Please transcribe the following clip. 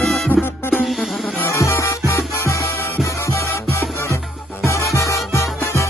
(no speech)